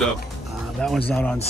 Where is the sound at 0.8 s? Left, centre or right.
Centre.